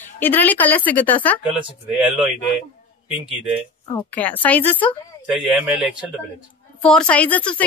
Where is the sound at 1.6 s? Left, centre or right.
Centre.